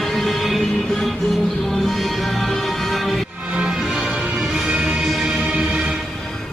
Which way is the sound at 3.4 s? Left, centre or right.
Right.